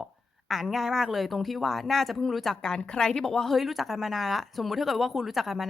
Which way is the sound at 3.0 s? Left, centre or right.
Centre.